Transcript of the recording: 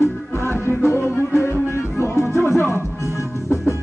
Mas de novo deu encontro. Tipo assim, ó.